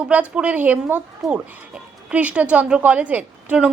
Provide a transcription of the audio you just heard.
দুবরাজপুরের হেমন্তপুর কৃষ্ণচন্দ্র কলেজের তৃণমূল।